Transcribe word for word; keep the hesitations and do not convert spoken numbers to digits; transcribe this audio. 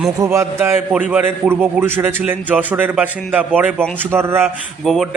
মুখোপাধ্যায় পরিবারের পূর্বপুরুষেরা ছিলেন যশোরের বাসিন্দা। পরে বংশধররা গোবর।